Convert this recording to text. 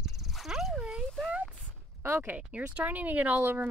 Hi, ladybugs. Okay, you're starting to get all over